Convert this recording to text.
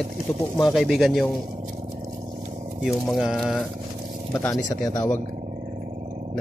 Ito po mga kaibigan yung mga batanis na tinatawag.